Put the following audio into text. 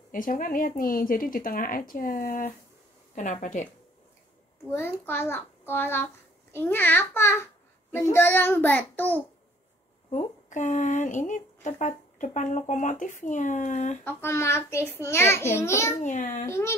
Ya, Syam kan lihat nih, jadi di tengah aja. Kenapa, Dek? Bukan kalau ini apa? Mendorong batu. Bukan, ini tepat depan lokomotifnya. Lokomotifnya ini.